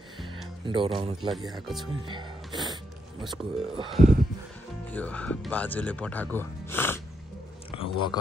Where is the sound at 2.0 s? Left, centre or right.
Centre.